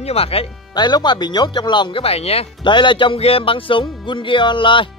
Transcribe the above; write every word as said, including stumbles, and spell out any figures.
Như mặt ấy. Đây lúc mà bị nhốt trong lòng các bạn nhé. Đây là trong game bắn súng Gun Gear Online.